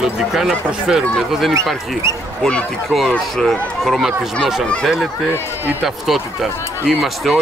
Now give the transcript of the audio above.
Μελλοντικά να προσφέρουμε. Εδώ δεν υπάρχει πολιτικός χρωματισμός, αν θέλετε, ή ταυτότητα. Είμαστε όλοι.